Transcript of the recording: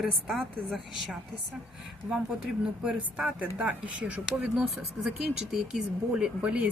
Перестати захищатися. Вам потрібно перестати, да, і ще що по відносинам закінчити якісь болі, болезни.